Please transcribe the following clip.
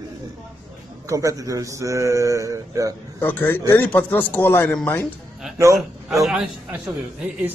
Competitors. Yeah. Okay. Any particular scoreline in mind? No. I show you. He is.